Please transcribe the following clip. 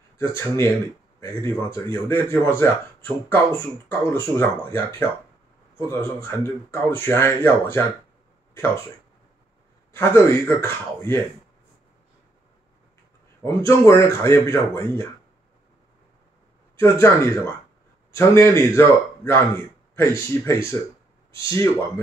这成年礼，每个地方这有的地方是要从高的树上往下跳，或者是很高的悬崖要往下跳水，它都有一个考验。我们中国人考验比较文雅，就是让你什么成年礼之后，让你配息配色，息我们。